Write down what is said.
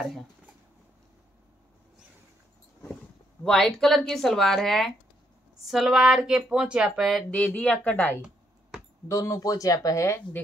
है। White colour की सलवार है, सलवार के पोंचा पे दे दिया कढ़ाई, दोनों पोंचा पे है।